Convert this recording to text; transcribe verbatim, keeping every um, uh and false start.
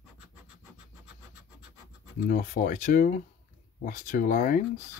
No forty-two. Last two lines.